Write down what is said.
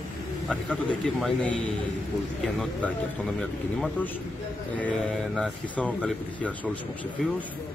Αρχικά το διακήρυγμα είναι η πολιτική ενότητα και αυτονομία του κινήματος. Να ευχηθώ καλή επιτυχία σε όλους τους υποψηφίους.